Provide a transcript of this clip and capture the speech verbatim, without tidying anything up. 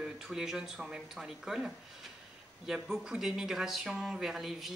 Tous les jeunes soient en même temps à l'école. Il y a beaucoup d'émigration vers les villes.